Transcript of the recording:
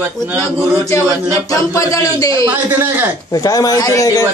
वतन गुरुच्या वतन ठंप जळू दे. माहिती नाही काय? काय माहिती नाही काय?